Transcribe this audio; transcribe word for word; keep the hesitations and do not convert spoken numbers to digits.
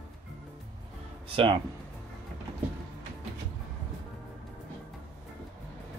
So.